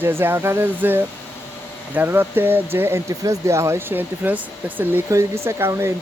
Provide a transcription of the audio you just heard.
যে জেনারেটরের যে অ্যান্টিফ্রেজ দেওয়া হয় সেই অ্যান্টিফ্রেজ দেখছে লিক হয়ে গেছে, কারণ।